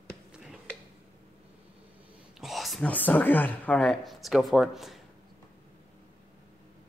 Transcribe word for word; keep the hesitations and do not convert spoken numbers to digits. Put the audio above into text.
Oh, it smells so good. All right, let's go for it.